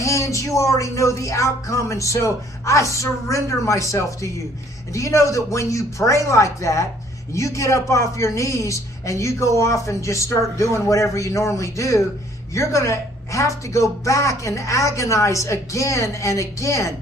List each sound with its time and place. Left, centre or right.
0.0 s a woman's voice: left